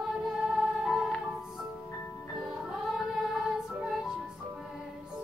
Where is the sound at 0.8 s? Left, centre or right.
Centre.